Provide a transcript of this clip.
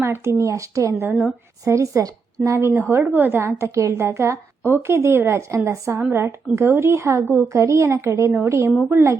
ಮಾಡ್ತೀನಿ ಅಷ್ಟೇ ಅಂದವನು, ಸರಿ ಸರ್, ನಾವಿನ್ನು ಹೊರಡ್ಬೋದಾ ಅಂತ ಕೇಳಿದಾಗ ಓಕೆ ದೇವರಾಜ್ ಅಂದ ಸಾಮ್ರಾಟ್ ಗೌರಿ ಹಾಗೂ ಕರಿಯನ ಕಡೆ ನೋಡಿ ಮುಗುಳ್ನಗೆ.